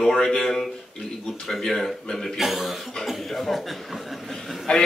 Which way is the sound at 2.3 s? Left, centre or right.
Centre.